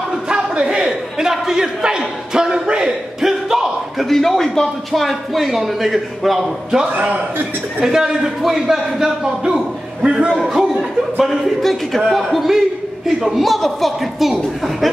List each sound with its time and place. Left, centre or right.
0.3 s a sound: centre
4.1 s speech: centre
6.9 s a man's voice: right
7.8 s a man's voice: centre
10.4 s a man's voice: centre